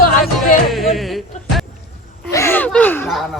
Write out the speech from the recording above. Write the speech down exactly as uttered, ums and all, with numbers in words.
আসবে। না না।